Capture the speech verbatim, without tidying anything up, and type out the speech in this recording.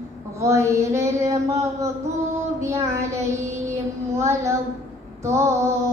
Ghairil maghdubi alaihim waladdallin.